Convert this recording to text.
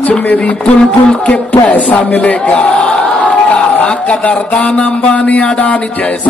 मेरी बुलबुल के पैसा मिलेगा। कहाँ कदरदान अंबानी अडानी जैसा।